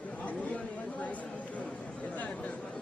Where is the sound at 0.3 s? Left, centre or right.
Left.